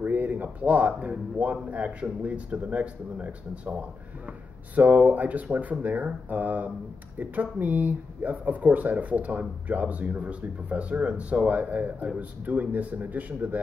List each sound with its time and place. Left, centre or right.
0.0 s speech: right